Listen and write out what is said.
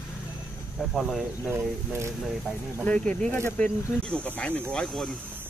แล้วพอเลยไปนี่มัน เลยเขตนี้ก็จะเป็นพื้น ที่ถูกกฎหมาย100 คน